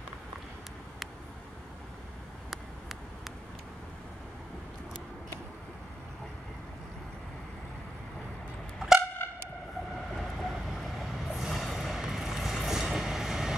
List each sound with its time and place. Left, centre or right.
8.7 s music: centre
10.1 s vehicle: centre